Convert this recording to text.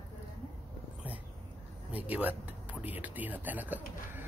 මේ ගෙවත් පොඩියට තියෙන තැනක.